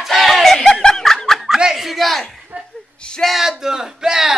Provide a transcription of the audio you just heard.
Hey! Next we got Shad the Bad.